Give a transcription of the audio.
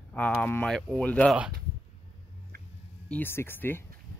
My older E60.